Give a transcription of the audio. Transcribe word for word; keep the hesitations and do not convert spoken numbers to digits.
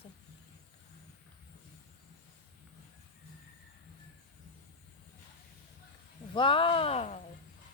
Wow.